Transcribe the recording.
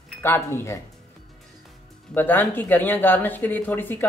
काट ली है। बादाम की गरियां गार्निश के लिए थोड़ी सी।